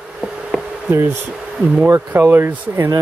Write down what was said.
There's more colors in